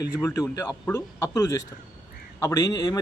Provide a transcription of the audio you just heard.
Eligibility ఉంటే అప్పుడు approve చేస్తారు. అప్పుడు ఏమైతుంది?